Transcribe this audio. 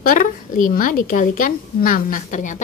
Per 5 dikalikan 6. Nah, ternyata